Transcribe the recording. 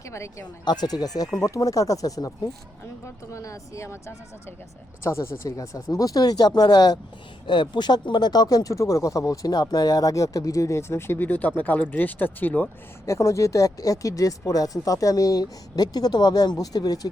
একেবারে কেউ নাই। আচ্ছা ঠিক আছে, এখন বর্তমানে কার কাছে আছেন আপনি? আমি বর্তমানে আছি আমার চাচা চাচির কাছে। চাচা চাচির কাছে আছেন। বুঝতে পেরেছি আপনার পোশাক, মানে কাউকে আমি ছোটো করে কথা বলছি না। আপনার এর আগে একটা ভিডিও নিয়েছিলাম, সেই ভিডিওতে আপনার কালো ড্রেসটা ছিল, এখনও যেহেতু একই ড্রেস পরে আছেন, তাতে আমি ব্যক্তিগতভাবে আমি বুঝতে পেরেছি।